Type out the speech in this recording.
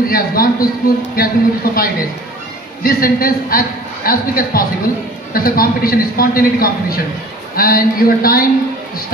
He has gone to school. He has been for 5 days. This sentence as quick as possible. That's a competition, spontaneity competition. And your time.